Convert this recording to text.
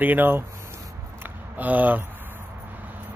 You know.